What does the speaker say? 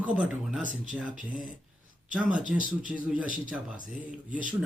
ကပတ်တော်ကိုနားဆင်ခြင်းအပြင်ကျမ်းမာခြင်းဆုကျေးဇူးရရှိကြပါစေလို့ယေရှု။